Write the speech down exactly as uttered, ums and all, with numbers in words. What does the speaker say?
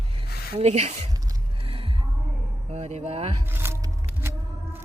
Ang bigat. Oh, di ba?